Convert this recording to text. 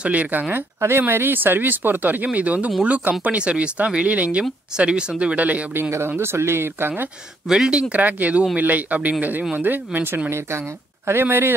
சொல்லியிருக்காங்க. அதே மாதிரி சர்வீஸ் பொறுத்த வரைக்கும் இது வந்து முழு கம்பெனி சர்வீஸ் தான், வெளியில் எங்கேயும் சர்வீஸ் வந்து விடலை அப்படிங்கிறத வந்து சொல்லியிருக்காங்க. வெல்டிங் கிராக் எதுவும் இல்லை அப்படிங்கிறதையும் வந்து மென்ஷன் பண்ணியிருக்காங்க. அதே மாதிரி.